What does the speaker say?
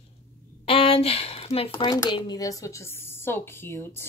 And my friend gave me this, which is so cute.